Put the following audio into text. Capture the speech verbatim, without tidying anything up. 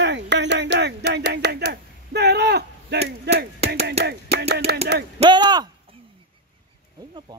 Deng deng deng deng deng deng deng deng. Merah. Deng deng deng deng deng deng deng deng deng. Merah. Eh, kenapa?